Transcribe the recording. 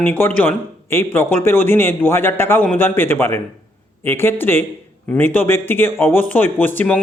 নিকটজন এই প্রকল্পের অধীনে 2000 টাকা অনুদান পেতে পারেন। এক্ষেত্রে মৃত ব্যক্তিকে অবশ্যই পশ্চিমবঙ্গ।